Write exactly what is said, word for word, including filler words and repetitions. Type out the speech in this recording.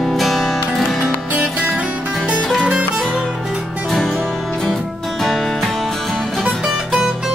(no speech)